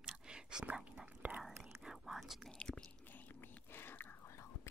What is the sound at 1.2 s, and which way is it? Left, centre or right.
Whispering, right.